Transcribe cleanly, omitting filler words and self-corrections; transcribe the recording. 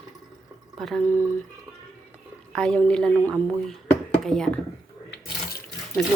Parang ayaw nila nung amoy. Kaya.